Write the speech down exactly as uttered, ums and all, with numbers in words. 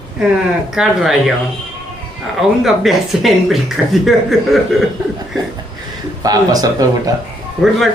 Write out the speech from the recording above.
ಕಾಡ್ರಾಜ ಅವನದು ಅಭ್ಯಾಸ ಏನು ಬಿಡಿ ಕದಿಯೋದು. ಪಾಪ ಸತ್ತೋಗ್ಬಿಟ್ಟ. ಊರ್ಲ.